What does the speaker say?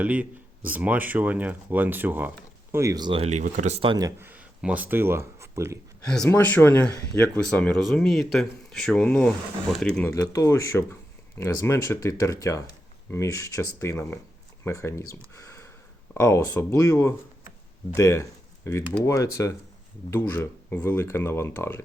Змащування ланцюга. Ну і взагалі використання мастила в пилі. Змащування, як ви самі розумієте, що воно потрібно для того, щоб зменшити тертя між частинами механізму. А особливо, де відбувається дуже велике навантаження.